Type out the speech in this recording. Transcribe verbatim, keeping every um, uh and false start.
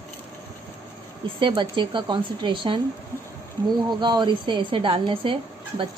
इससे बच्चे का कंसंट्रेशन मूव होगा और इसे ऐसे डालने से बच्चे।